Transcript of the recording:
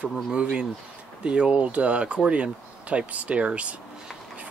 From removing the old accordion type stairs.